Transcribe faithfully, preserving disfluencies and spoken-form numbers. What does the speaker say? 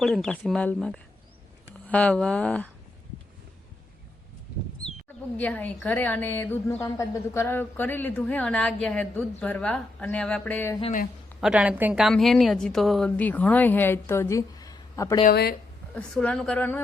પડે ને પાછી માલમાં. વાહ વાહ. ગયા અહીં ઘરે અને દૂધનું કામકાજ બધું કરા- કરી લીધું હે અને આ ગયા હે દૂધ ભરવા. અને હવે આપણે હે ને અટાણે કંઈ કામ હે નહીં, હજી તો દી ઘણોય હે આજ તો. હજી આપણે હવે સુલાનું કરવાનું.